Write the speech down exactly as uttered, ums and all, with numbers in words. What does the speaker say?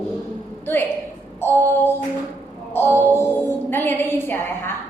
对 O O นักเรียนได้ยินเสียงอะไรคะ